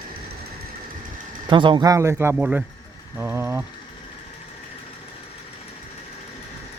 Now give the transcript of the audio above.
ทั้งสองข้างเลยกลับหมดเลย อ๋อ